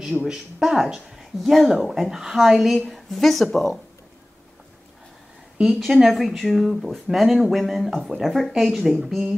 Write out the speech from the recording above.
Jewish badge, yellow and highly visible. Each and every Jew, both men and women, of whatever age they be,